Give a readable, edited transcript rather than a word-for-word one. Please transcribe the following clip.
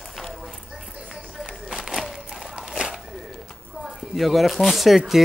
E agora com certeza.